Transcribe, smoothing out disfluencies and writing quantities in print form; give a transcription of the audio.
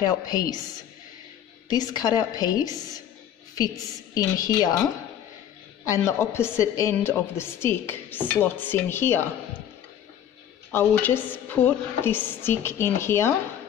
Cutout piece. This cutout piece fits in here and the opposite end of the stick slots in here. I will just put this stick in here.